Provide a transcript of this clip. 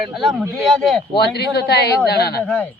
અલા, મુझे યાદ હે. 3500 થાય એક જણાના. થાય.